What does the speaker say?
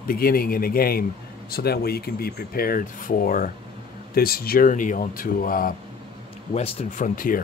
Beginning in the game, so that way you can be prepared for this journey onto Western Frontier.